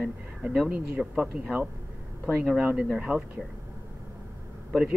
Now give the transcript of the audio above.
And nobody needs your fucking help playing around in their healthcare. But if you're